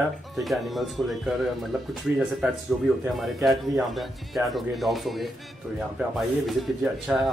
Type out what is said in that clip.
ठीक है, एनिमल्स को लेकर मतलब कुछ भी जैसे पेट्स जो भी होते हैं हमारे, कैट भी यहाँ पे, कैट हो गए, डॉग्स हो गए, तो यहाँ पे आप आइए, विजिट कीजिए, अच्छा है।